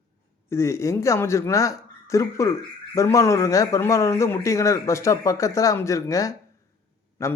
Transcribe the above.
இது எங்கே அமைஞ்சிருக்குன்னா திருப்பூர் பெருமாநல்லூருங்க. பெருமாநல்லூர் வந்து முட்டிங்கிணர் பஸ் ஸ்டாப் பக்கத்தில் அமைஞ்சிருக்குங்க. நம்.